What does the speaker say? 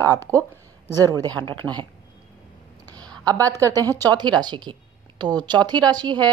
आपको ज़रूर ध्यान रखना है। अब बात करते हैं चौथी राशि की। तो चौथी राशि है।